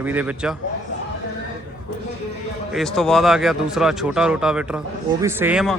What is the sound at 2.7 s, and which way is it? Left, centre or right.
Speech, centre.